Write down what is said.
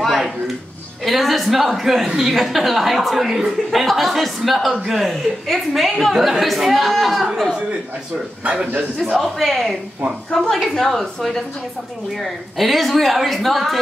Bye, dude. It doesn't smell good. You guys are lying to me. It doesn't smell good. It's mango. No, it's not. It is. I swear. Mango doesn't Just smell. Open. Come on. Come plug his nose so he doesn't think it's something weird. It is weird. I already smelled it.